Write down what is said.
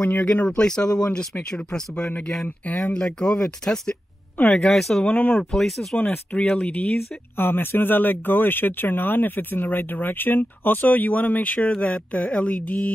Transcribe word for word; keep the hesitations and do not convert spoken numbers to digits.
When you're gonna replace the other one, just make sure to press the button again and let go of it to test it. Alright guys, so the one I'm gonna replace this one has three L E Ds. Um, as soon as I let go, it should turn on if it's in the right direction. Also, you wanna make sure that the L E D